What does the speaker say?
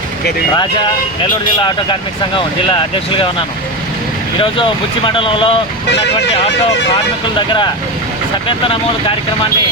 రాజా, నెల్లూరు జిల్లా ఆటో కార్మిక సంఘం జిల్లా అధ్యక్షులుగా ఉన్నాను. ఈరోజు బుచ్చి మండలంలో ఉన్నటువంటి ఆటో కార్మికుల దగ్గర సభ్యత్వ నమోదు కార్యక్రమాన్ని